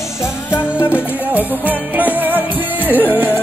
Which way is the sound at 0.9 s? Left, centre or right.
Right.